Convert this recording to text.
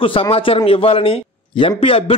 సమాచారం ఇవ్వాలని ఎంపీ అభ్యర్థి.